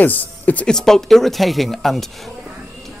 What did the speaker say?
It's both irritating and